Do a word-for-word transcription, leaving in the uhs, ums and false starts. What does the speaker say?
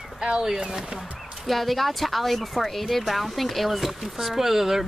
Allie and then come. Yeah, they got to Allie before A did, but I don't think A was looking for her. Spoiler alert.